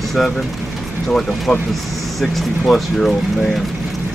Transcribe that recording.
7 to like a fucking 60 plus year old man.